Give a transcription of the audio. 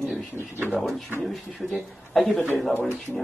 نوشته بشه که زبان چینی نوشته شده. اگه به غیر زبان چینی.